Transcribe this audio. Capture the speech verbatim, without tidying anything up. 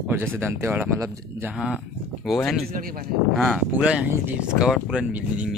और जैसे दंतेवाड़ा, मतलब जहाँ वो है नहीं, हाँ पूरा यहीं डिस्कवर पूरा मिल।